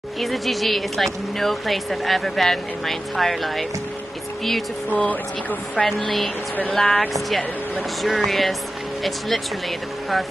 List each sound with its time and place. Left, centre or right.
0.2 s speech: centre
4.9 s speech: left
5.8 s speech: centre